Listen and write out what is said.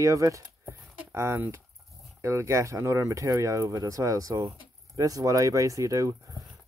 Of it, and it'll get another material out of it as well. So this is what I basically do.